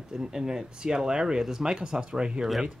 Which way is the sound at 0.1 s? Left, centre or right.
Centre.